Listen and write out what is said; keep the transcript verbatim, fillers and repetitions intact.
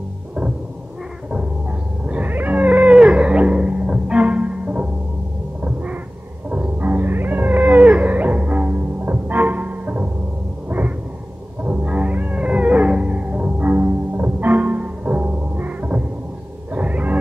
(no speech)